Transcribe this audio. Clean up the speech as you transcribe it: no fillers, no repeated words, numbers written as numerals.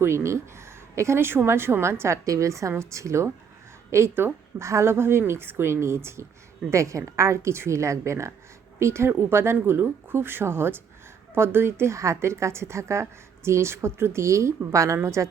করিনি। এখানে সমান সমান 4 টেবিল চামচ ছিল। এই তো ভালোভাবে মিক্স করে নিয়েছি। দেখেন আর কিছুই লাগবে না। পিঠার উপাদানগুলো খুব সহজ পদ্ধতিতে হাতের কাছে থাকা জিনিসপত্র দিয়েই বানানো যাচ্ছে।